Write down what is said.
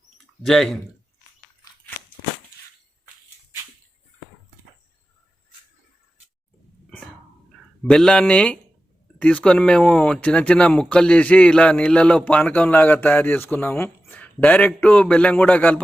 జై హింద్. బెల్లాన్ని తీసుకొని మేము చిన్న చిన్న ముక్కలు చేసి ఇలా నీళ్ళలో పానకంలాగా తయారు చేసుకున్నాము. డైరెక్ట్ బెల్లం కూడా కలప.